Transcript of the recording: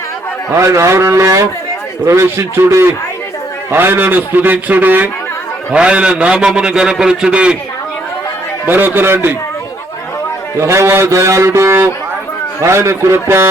ఆయన ఆవరణలో ప్రవేశించుడి, ఆయనను స్తుతించుడి, ఆయన నామమును ఘనపరచుడి. మరొకరండి. యెహోవా దయాళుడు, ఆయన కృప.